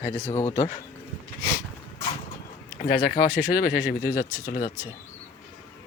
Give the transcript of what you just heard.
খাইতেছে কবুতর, যা যা খাওয়া শেষ হয়ে যাবে শেষের ভিতরে যাচ্ছে, চলে যাচ্ছে।